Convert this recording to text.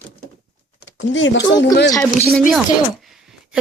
근데 막상 보면 조금 잘 보시면요. 비슷비슷해요.